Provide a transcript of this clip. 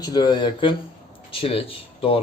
Kiloya yakın çilek doğradım.